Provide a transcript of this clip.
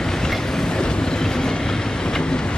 (no speech)